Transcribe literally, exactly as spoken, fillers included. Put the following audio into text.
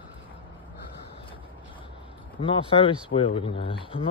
I'm not a Ferris wheel, you know. I'm not.